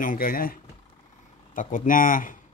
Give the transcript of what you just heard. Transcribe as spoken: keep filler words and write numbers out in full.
Nyongkelnya takutnya.